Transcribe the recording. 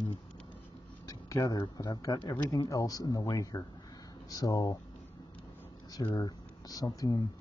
Together, but I've got everything else in the way here. So is there something?